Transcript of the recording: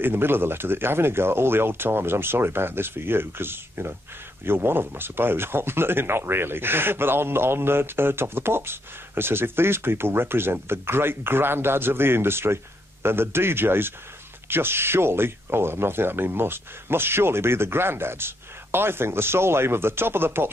In the middle of the letter, that having a go at all the old-timers, I'm sorry about this for you, because, you know, you're one of them, I suppose. Not really. But on Top of the Pops. And it says, if these people represent the great granddads of the industry, then the DJs just surely, oh, I'm not think I mean must surely be the granddads. I think the sole aim of the Top of the Pops